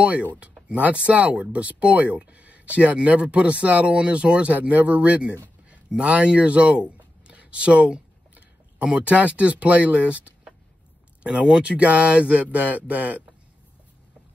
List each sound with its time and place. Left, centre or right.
0.0 s speech: right
5.9 s a sound: right
9.0 s speech: right
11.6 s speech: right